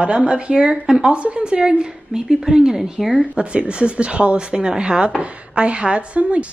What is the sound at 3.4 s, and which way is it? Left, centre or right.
Speech, right.